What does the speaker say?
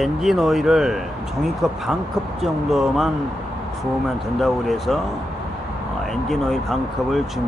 엔진 오일을 종이컵 반컵 정도만 부으면 된다고 그래서 엔진 오일 반컵을.